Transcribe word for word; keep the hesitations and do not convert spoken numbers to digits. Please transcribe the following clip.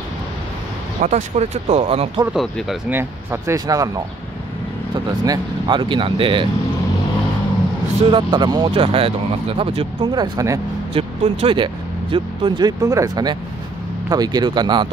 私これちょっとあのトロトロというかですね、撮影しながらのちょっとですね歩きなんで、普通だったらもうちょい早いと思いますけど、多分じゅっぷんぐらいですかね。じゅっぷんちょいで、じゅっぷんじゅういっぷんぐらいですかね、多分いけるかなと。